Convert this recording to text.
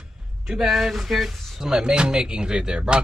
2 bags of carrots. Those are my main makings right there.